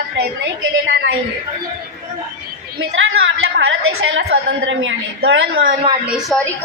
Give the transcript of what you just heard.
प्रयत्नही केलेला नाही. मित्रांनो, आपल्या भारत देशाला स्वातंत्र्य मिळाले, दळणवळण वाढले, शहरीकरण.